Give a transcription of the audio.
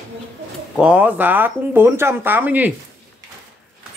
Có giá cũng 480.000.